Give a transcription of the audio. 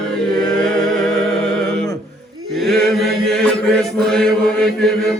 И ныне и присно и во веки веков.